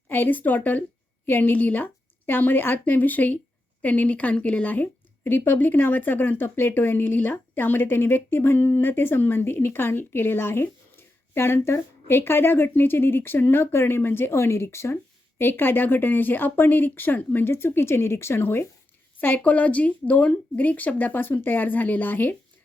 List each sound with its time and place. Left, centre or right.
0.1 s speech: left
15.4 s speech: left
19.4 s speech: left